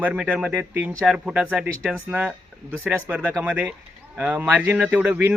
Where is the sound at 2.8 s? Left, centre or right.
Centre.